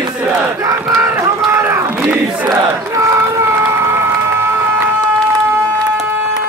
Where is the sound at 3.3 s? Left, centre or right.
Right.